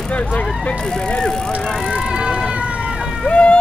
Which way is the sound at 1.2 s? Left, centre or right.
Left.